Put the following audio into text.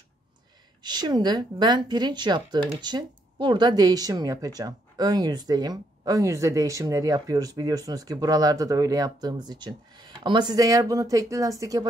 Şimdi ben pirinç yaptığım için burada değişim yapacağım. Ön yüzdeyim. Ön yüzde değişimleri yapıyoruz biliyorsunuz ki buralarda da öyle yaptığımız için. Ama siz eğer bunu tekli lastik yapacak